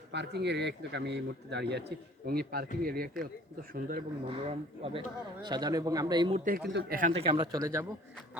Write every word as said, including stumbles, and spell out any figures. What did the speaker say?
Parking area কিন্তু আমি এই মুহূর্তে দাঁড়িয়ে আছি এবং এই পার্কিং এরিয়াটি অত্যন্ত সুন্দর এবং মনোরমভাবে সাজানো এবং আমরা এই মুহূর্তে কিন্তু এখান থেকে আমরা চলে যাব।